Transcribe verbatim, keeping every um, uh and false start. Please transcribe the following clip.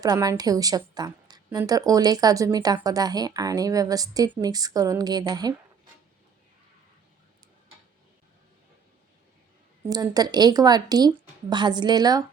प्रमाण ठेवू शकता. नंतर ओले काजू मी टाकत आहे आणि व्यवस्थित मिक्स करून घेत आहे. नंतर एक वाटी भाजलेलं.